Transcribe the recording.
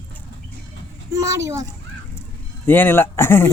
ಮಾಡಿ ಇವಾಗ. ಏನಿಲ್ಲ.